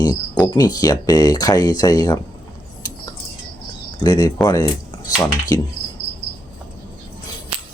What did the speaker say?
กบมีเขียดไปไข่ใส่ครับ เลยได้พอได้ซ่อนกิน